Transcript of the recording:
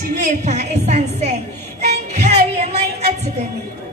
Yie paa ɛsiane sɛ Nkareɛman ate bɛne.